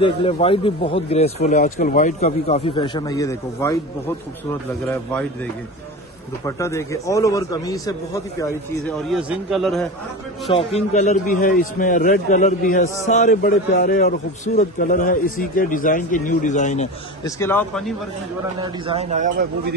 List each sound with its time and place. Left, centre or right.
0.0 s speech: centre
4.8 s a man's voice: centre
10.5 s a man's voice: centre
17.4 s a man's voice: centre
18.6 s a man's voice: centre